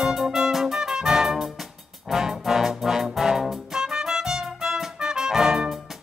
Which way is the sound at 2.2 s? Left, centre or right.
Centre.